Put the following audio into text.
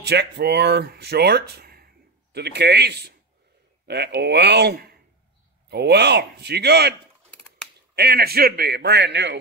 Check for short to the case. That, oh well, she good. And it should be brand new.